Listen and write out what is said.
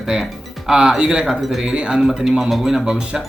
ಈಗಲೇ ಖಾತೆ ತೆರೆಯಿರಿ ಮತ್ತು ನಿಮ್ಮ ಮಗುವಿನ ಭವಿಷ್ಯ.